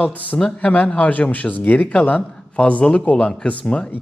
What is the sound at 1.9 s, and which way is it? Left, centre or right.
Speech, left.